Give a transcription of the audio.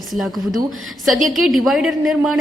ಲಾಗುವುದು. ಸದ್ಯಕ್ಕೆ ಡಿವೈಡರ್ ನಿರ್ಮಾಣ.